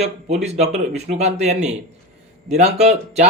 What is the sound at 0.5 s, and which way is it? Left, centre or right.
A man's voice, right.